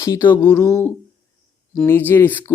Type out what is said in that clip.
গুরু নিজের।